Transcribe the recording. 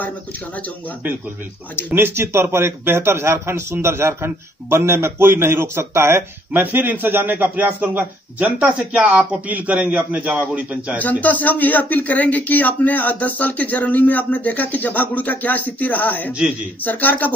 बारे में कुछ कहना चाहूंगा। बिल्कुल बिल्कुल, निश्चित तौर पर एक बेहतर झारखंड, सुंदर झारखंड बनने में कोई नहीं रोक सकता है। मैं फिर इनसे जानने का प्रयास करूंगा, जनता से क्या आप अपील करेंगे अपने जवागुड़ी पंचायत? जनता से हम यही अपील करेंगे कि आपने 10 साल के जर्नी में आपने देखा कि जवागुड़ी का क्या स्थिति रहा है। जी जी। सरकार का।